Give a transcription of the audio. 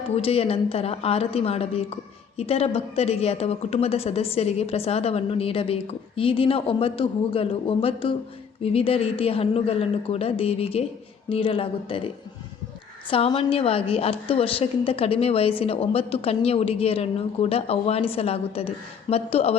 ಪೂಜೆಯ ನಂತರ ಆರತಿ ಮಾಡಬೇಕು. ಇತರ ಭಕ್ತರಿಗೆ ಅಥವಾ ಕುಟುಂಬದ ಸದಸ್ಯರಿಗೆ ಪ್ರಸಾದವನ್ನು ನೀಡಬೇಕು. ಈ ದಿನ 9 ಹೂಗಳು, 9 ವಿವಿಧ ರೀತಿಯ ಹಣ್ಣುಗಳನ್ನು ಕೂಡ ದೇವಿಗೆ ನೀಡಲಾಗುತ್ತದೆ. ಸಾಮಾನ್ಯವಾಗಿ 10 ವರ್ಷಕ್ಕಿಂತ ಕಡಿಮೆ ವಯಸ್ಸಿನ 9 ಕನ್ಯಾ ಹುಡುಗಿಯರನ್ನು ಕೂಡ ಆಹ್ವಾನಿಸಲಾಗುತ್ತದೆ ಮತ್ತು.